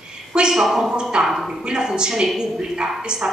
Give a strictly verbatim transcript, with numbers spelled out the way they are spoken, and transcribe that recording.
Questo ha comportato che quella funzione pubblica è stata